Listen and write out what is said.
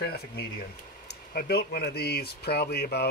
Traffic median. I built one of these probably about